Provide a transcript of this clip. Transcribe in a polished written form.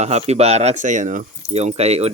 Happy Barracks, ayan oh. Yung kay.